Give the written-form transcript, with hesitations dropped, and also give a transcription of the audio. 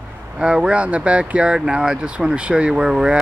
We're out in the backyard now. I just want to show you where we're at.